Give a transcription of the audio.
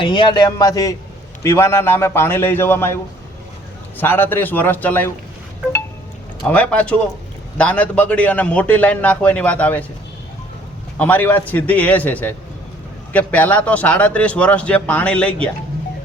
અહીંયા ડેમમાંથી પીવાના નામે પાણી લઈ જવામાં આવ્યું, 37 વર્ષ ચલાવ્યું. હવે પાછું દાનત બગડી અને મોટી લાઈન નાખવાની વાત આવે છે. અમારી વાત સીધી એ છે સાહેબ કે પહેલાં તો 37 વર્ષ જે પાણી લઈ ગયા.